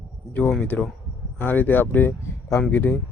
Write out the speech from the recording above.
જુઓ મિત્રો, આ રીતે આપણે કામગીરી.